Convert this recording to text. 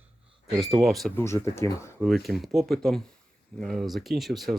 Користувався дуже таким великим попитом. Закінчився.